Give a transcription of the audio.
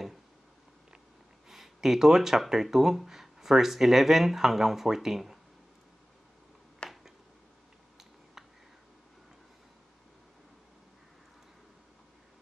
Tito chapter 2, verse 11 hanggang 14.